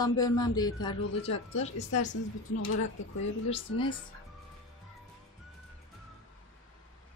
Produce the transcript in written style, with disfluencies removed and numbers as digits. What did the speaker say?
Bölmem de yeterli olacaktır. İsterseniz bütün olarak da koyabilirsiniz.